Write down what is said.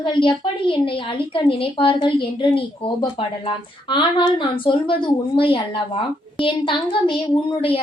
எப்படி என்னை அழிக்க நினைப்பார்கள் என்று நீ கோபப்படலாம். ஆனால் நான் சொல்வது உண்மை அல்லவா? என் தங்கமே, உன்னுடைய